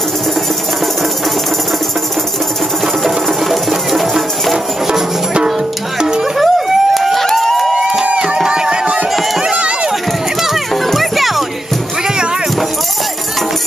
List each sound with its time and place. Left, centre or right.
3.0 s music: centre
5.9 s music: right
6.3 s a sound: centre
8.5 s music: right
9.4 s run: right
10.7 s music: centre